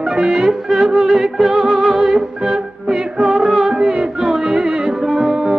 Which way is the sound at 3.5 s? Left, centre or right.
Centre.